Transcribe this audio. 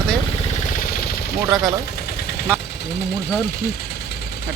మూడు రకాలు. 2-3 సార్లు.